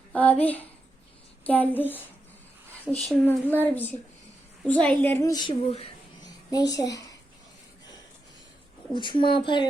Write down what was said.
Abi geldik. Işınladılar bizi. Uzaylıların işi bu. Neyse. Uçma.